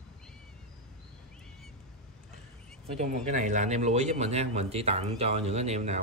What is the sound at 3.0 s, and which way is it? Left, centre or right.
Speech, right.